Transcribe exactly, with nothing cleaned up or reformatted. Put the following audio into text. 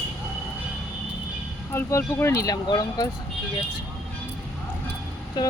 অল্প অল্প করে নিলাম, গরমকাল শুকিয়ে যাচ্ছে। চলো।